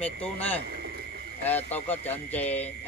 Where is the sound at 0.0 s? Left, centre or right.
Centre.